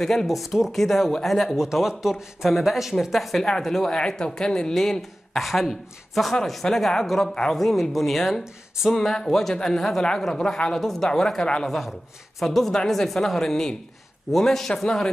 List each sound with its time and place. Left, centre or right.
0.0 s speech: centre
11.6 s speech: centre